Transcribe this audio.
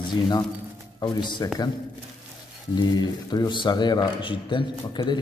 للزينة أو للسكن لطيور صغيرة جدا، وكذلك.